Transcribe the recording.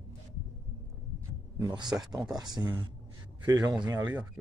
Nosso sertão tá assim. Feijãozinho ali, ó.